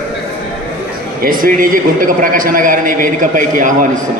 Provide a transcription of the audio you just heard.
ఎస్విడిజి గుంటక ప్రకాశన్న గారిని వేదికపైకి ఆహ్వానిస్తున్నాం.